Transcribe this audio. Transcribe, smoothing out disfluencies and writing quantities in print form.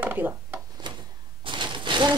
Купила. Я